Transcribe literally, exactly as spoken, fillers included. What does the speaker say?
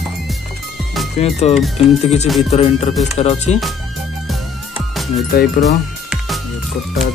Okay, ତ ଏମିତି କିଛି ଭିତରେ ଇଣ୍ଟରଫେସ୍ ତାର ଅଛି ଏ ଟାଇପ୍ର। କଟା।